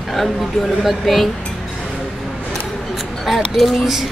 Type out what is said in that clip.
I'm gonna be doing a mukbang at Denny's.